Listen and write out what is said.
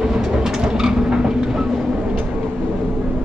(no speech)